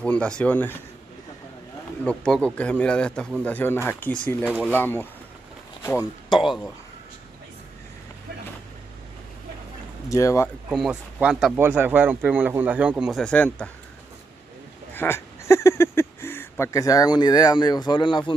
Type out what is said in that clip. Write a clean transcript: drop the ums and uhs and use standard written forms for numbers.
Fundaciones, lo poco que se mira de estas fundaciones, aquí sí le volamos con todo. Lleva como cuántas bolsas fueron, primo, en la fundación, como 60. Para que se hagan una idea, amigos, solo en la fundación.